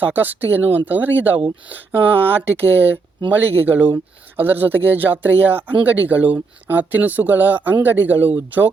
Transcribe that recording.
ಸಾಕಷ್ಟು ಏನು ಅಂತಂದ್ರೆ ಇದಾವೆ. ಆಟಿಕೆ ಮಳಿಗೆಗಳು, ಅದರ ಜೊತೆಗೆ ಜಾತ್ರೆಯ ಅಂಗಡಿಗಳು, ತಿನಿಸುಗಳ ಅಂಗಡಿಗಳು.